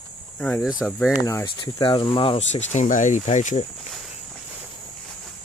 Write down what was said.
All right, this is a very nice 2000 model 16x80 Patriot.